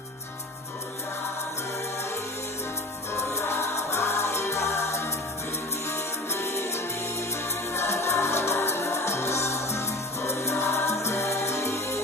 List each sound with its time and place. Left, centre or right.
3.1 s music: left